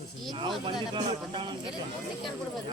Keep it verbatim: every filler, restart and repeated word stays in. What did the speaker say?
ಏನೂ ಅನುದಾನ ಹೇಳಿದ್ ಪೂರ್ತಿ ಕೇಳ್ಬಿಡ್ಬೇಕು.